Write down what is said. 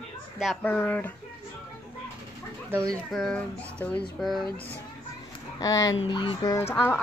That bird, those birds, those birds, and these birds.